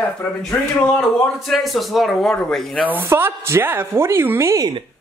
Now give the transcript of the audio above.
But I've been drinking a lot of water today, so it's a lot of water weight, you know? Fuck Jeff, what do you mean?